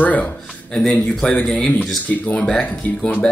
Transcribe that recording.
Trail. And then you play the game, you just keep going back and keep going back.